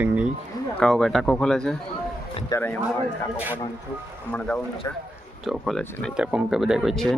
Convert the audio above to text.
કાળુભાઈ ટાંકો ખોલે છે. અત્યારે અહીંયા હું ટાંકો ખોલવાનો છું, હમણાં જવાનું છે. જો ખોલે છે ને અત્યારે પંપે બધા કોઈ છે.